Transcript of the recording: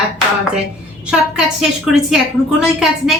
পাওয়া যায়। সব কাজ শেষ করেছি, এখন কোনোই কাজ নেই।